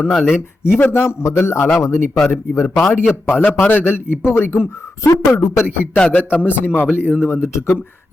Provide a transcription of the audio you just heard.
சொன்னாலே இவர் தான் முதல் ஆளா வந்து நிற்பாரு. இவர் பாடிய பல பாடல்கள் இப்போ வரைக்கும் சூப்பர் டூப்பர் ஹிட்டாக தமிழ் சினிமாவில் இருந்து வந்துட்டு இருக்கும்.